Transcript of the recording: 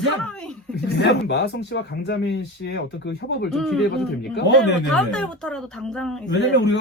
그냥 마하성 씨와 강자민 씨의 어떤 그 협업을 좀 기대해봐도 됩니까? 네네. 네, 뭐 다음 달부터라도 당장 이제 왜냐면 우리가.